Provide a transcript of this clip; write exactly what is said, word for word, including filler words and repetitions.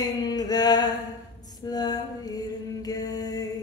That's light and gay.